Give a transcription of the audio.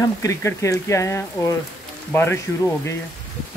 हम क्रिकेट खेल के आए हैं और बारिश शुरू हो गई है।